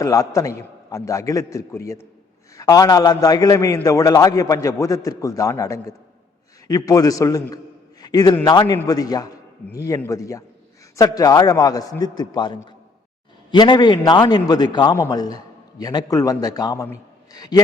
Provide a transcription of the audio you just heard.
அத்தனையும் அந்த அகிலத்திற்குரியது. ஆனால் அந்த அகிலமே இந்த உடலாகிய பஞ்சபூதத்திற்குள் தான் அடங்குது. இப்போது சொல்லுங்க, இதில் நான் என்பது யார், நீ என்பது யார்? சற்று ஆழமாக சிந்தித்து பாருங்கள். எனவே நான் என்பது காமம் அல்ல, எனக்குள் வந்த காமமே.